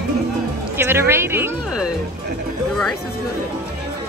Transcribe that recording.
Give it a rating. Good. The rice is good.